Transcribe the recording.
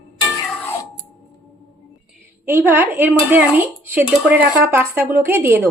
এইবার এর মধ্যে আমি সেদ্ধ করে রাখা পাস্তাগুলোকে দিয়ে দেবো।